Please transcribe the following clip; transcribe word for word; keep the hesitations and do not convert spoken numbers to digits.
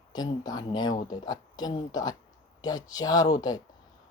अत्यंत अन्याय होत आहेत, अत्यंत अत्याचार होत आहेत.